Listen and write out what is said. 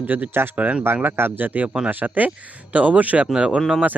যদি চাষ করেন বাংলা কাপ জাতীয় পোনার সাথে, তো অবশ্যই আপনারা অন্য মাছের।